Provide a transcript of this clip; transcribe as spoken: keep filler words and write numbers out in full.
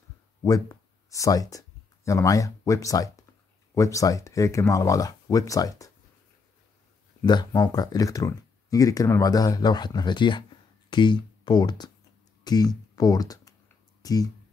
Website. يلا معايا، website، website، هي كلمة على بعضها website، ده موقع إلكتروني. نيجي للكلمة اللي بعدها، لوحة مفاتيح، keyboard، keyboard، key.